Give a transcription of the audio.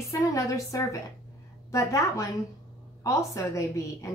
He sent another servant, but that one also they beat and